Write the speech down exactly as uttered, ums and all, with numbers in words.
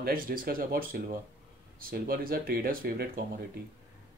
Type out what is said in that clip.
Let's discuss about silver. Silver is a trader's favorite commodity.